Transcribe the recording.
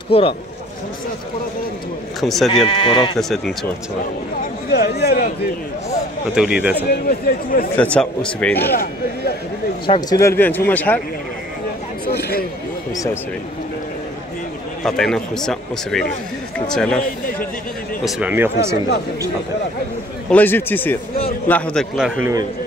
كرة خمسة ديال الكرة وثلاثة د النتوات تبارك الله. هادو وليداتها 73,000. شحال قلتوا لها البيع نتوما شحال؟ 75. قاطعنا 75,000، 3750 درهم. والله يجيب تيسير. الله يحفظك، الله يرحم الوالدين.